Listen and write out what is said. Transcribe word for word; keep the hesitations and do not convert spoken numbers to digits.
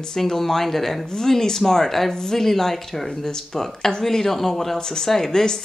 Single-minded and really smart. I really liked her in this book. I really don't know what else to say. This